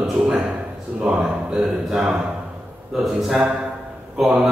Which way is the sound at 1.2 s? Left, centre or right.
Centre.